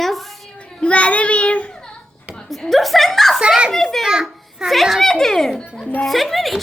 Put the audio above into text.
Güvenli miyim? Dur, sen nasıl seçmedin? Seçmedin. Ne? Seçmedin.